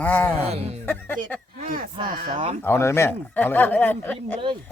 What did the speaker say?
753 เอาเลยแม่เอาเลย พิมพ์เลย